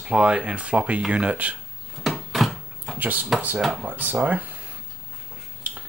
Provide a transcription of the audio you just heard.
Supply and floppy unit just lifts out like so.